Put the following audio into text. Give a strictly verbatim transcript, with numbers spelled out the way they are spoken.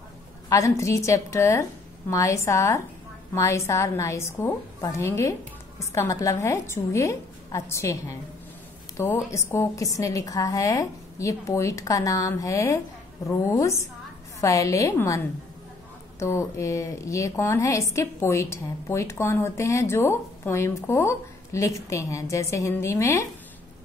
आज हम three chapter Mice Are Mice Are Nice को पढ़ेंगे। इसका मतलब है चूहे अच्छे हैं। तो इसको किसने लिखा है? ये पोइट का नाम है रोज फैलेमन। तो ये कौन है? इसके पोइट हैं। पोइट कौन होते हैं? जो पोइम को लिखते हैं। जैसे हिंदी में।